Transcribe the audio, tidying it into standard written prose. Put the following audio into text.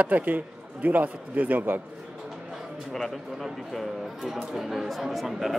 Attaquer durant cette deuxième vague. Voilà, donc on a vu que pour donc, le centre de santé.